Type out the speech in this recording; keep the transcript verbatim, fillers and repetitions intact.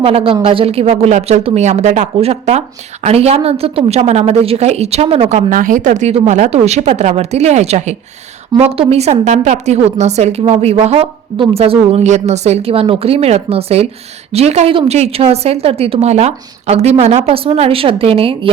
तुम्हाला गंगाजल किंवा गुलाबजल तुम्ही यामध्ये टाकू शकता आणि यानंतर तुमच्या मनामध्ये जी काही इच्छा मनोकामना आहे तर ती तुम्हाला तुळशीपत्रावरती लिहायची आहे. मग तुम्ही संतान प्राप्ती होत नसेल किंवा विवाह तुमचा जुळून येत नसेल किंवा नोकरी मिळत नसेल, जे काही तुमची इच्छा असेल तर ती तुम्हाला अगदी मनापासून आणि श्रद्धेने.